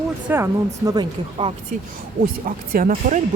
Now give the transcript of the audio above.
Це анонс новеньких акцій. Ось акція на форель.